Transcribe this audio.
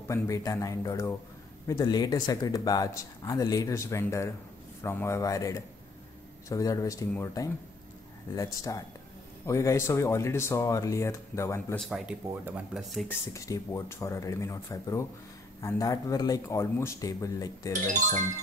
Open Beta 9.0 with the latest security patch and the latest vendor from Awired. So without wasting more time, let's start. Okay guys, so we already saw earlier the OnePlus 5T port, the OnePlus 6 6T ports for a Redmi Note 5 Pro, and that were like almost stable, like there were some